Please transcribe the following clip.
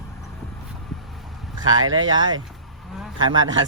ขายเลยยาย ขายมา